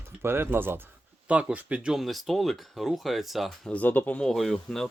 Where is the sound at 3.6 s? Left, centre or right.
Left.